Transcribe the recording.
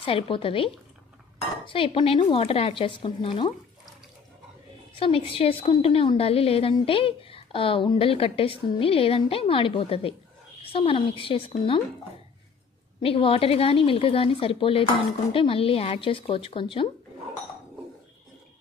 సరిపోతుంది. సో ఇప్పుడు నేను వాటర్ యాడ్ చేసుకుంటున్నాను. సో మిక్స్ చేసుకుంటూనే ఉండాలి, లేదంటే ఉండలు కట్టేస్తుంది, లేదంటే మాడిపోతుంది. సో మనం మిక్స్ చేసుకుందాం. మీకు వాటర్ కానీ మిల్క్ కానీ సరిపోలేదు అనుకుంటే మళ్ళీ యాడ్ చేసుకోవచ్చు కొంచెం.